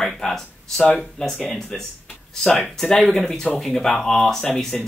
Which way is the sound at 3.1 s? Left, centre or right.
Centre.